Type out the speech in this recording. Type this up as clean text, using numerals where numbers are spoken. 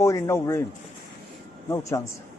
Going in no room. No chance.